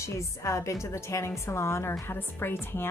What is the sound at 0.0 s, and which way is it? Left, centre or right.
A woman's voice, left.